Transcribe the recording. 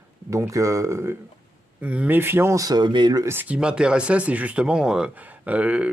Donc méfiance, mais ce qui m'intéressait, c'est justement